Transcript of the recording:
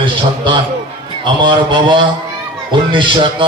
সন্তান। আমার বাবা 1900।